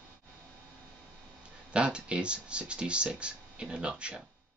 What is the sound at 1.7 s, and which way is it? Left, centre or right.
Speech, centre.